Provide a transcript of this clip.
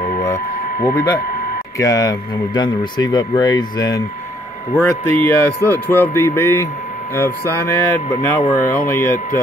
We'll be back. And we've done the receive upgrades, and we're at the still at 12 dB of SINAD, but now we're only at